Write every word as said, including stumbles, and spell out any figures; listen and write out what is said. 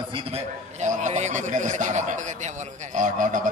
सीध में और लपक अपने दस्तानों में और नौ नंबर।